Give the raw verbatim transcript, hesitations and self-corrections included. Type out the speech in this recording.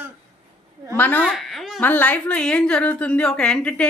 మనం మన లైఫ్లో ఏం జరుగుతుంది, ఒక ఎంటర్టైన్.